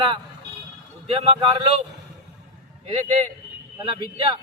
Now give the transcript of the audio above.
ఉద్యమకారులు ఏదైతే తన విద్య.